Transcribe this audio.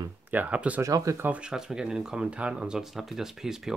Ja, habt ihr es euch auch gekauft? Schreibt es mir gerne in den Kommentaren. Ansonsten habt ihr das PSP.